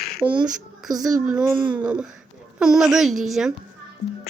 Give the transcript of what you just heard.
Olmuş kızıl bloğunla mı? Ben buna böyle diyeceğim.